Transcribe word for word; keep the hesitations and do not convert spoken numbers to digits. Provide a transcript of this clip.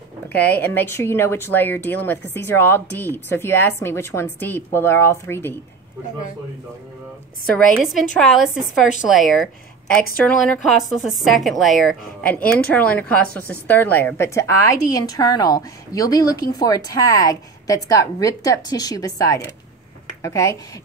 Okay, and make sure you know which layer you're dealing with, because these are all deep. So if you ask me which one's deep, well, they're all three deep. Which muscle are you talking about? Serratus ventralis is first layer, external intercostal is second layer, and internal intercostal is third layer. But to I D internal, you'll be looking for a tag that's got ripped up tissue beside it. Okay?